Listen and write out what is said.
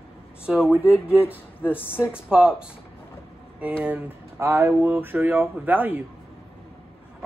So we did get the 6 pops, and I will show y'all value.